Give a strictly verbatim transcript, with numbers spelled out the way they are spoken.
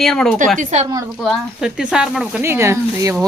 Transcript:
ಏನ್ ಮಾಡ್ಬೇಕು? ತತ್ತಿ ಸಾರು ಮಾಡ್ಬೇಕು. ತತ್ತಿ ಸಾರು ಮಾಡ್ಬೇಕನ್ ಈಗ? ಅಯ್ಯೋ.